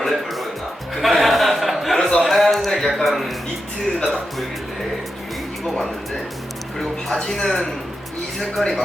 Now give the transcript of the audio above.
원래 별로였나? 근데 그래서 하얀색 약간 니트가 딱 보이길래 좀 입어봤는데, 그리고 바지는 이 색깔이.